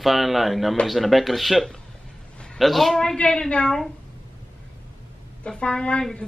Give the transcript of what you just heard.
Fine line. I mean, it's in the back of the ship. That's just, Oh, I get it now. The fine line because.